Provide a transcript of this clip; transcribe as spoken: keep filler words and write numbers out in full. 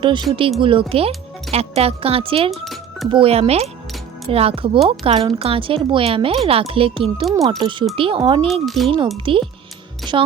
মটরশুঁটিগুলোকে একটা কাঁচের বয়ামে রাখবো, কারণ কাঁচের বয়ামে রাখলে কিন্তু মটরশুঁটি অনেক দিন অবধি।